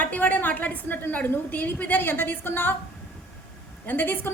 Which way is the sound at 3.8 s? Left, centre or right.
Left.